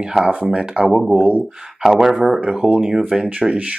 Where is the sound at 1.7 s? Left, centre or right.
Centre.